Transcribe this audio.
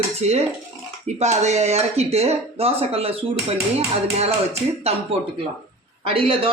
இப்போ அதை இறக்கிட்டு தோசைக்கல்லை சூடு பண்ணி அது மேலே வச்சு தம் போட்டுக்கலாம். அடியில்.